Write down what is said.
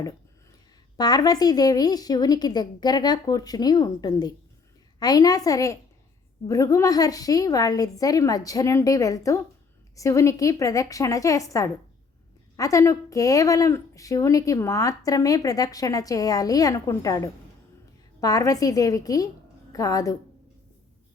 పార్వతీదేవి శివునికి దగ్గరగా కూర్చుని ఉంటుంది. అయినా సరే భృగు మహర్షి వాళ్ళిద్దరి మధ్య నుండి వెళ్తూ శివునికి ప్రదక్షిణ చేస్తాడు. అతను కేవలం శివునికి మాత్రమే ప్రదక్షిణ చేయాలి అనుకుంటాడు, పార్వతీదేవికి కాదు.